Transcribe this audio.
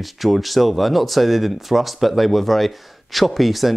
George Silver. Not to say they didn't thrust, but they were very choppy.